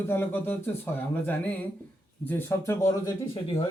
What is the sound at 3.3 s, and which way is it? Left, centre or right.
Speech, left.